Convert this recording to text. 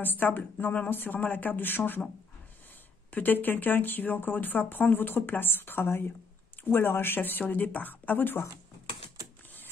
Instable. Normalement, c'est vraiment la carte du changement. Peut-être quelqu'un qui veut encore une fois prendre votre place au travail. Ou alors un chef sur le départ. À vous de voir.